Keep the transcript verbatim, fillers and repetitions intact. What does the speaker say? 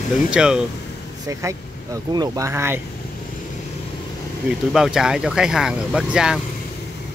Đứng chờ xe khách ở quốc lộ ba mươi hai, gửi túi bao trái cho khách hàng ở Bắc Giang.